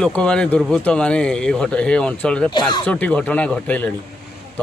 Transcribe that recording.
ଲୋକମାନେ ଦୁର୍ବୃତ୍ତମାନେ ଏ ଅଞ୍ଚଳରେ 5ଟି ଘଟଣା ଘଟାଇଲେଣି।